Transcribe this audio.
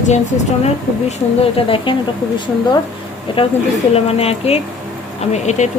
James স্টোনের খুবই সুন্দর, এটা দেখেন, এটা খুবই সুন্দর। এটাও কিন্তু সুলেমানি আকিক। আমি এটা একটু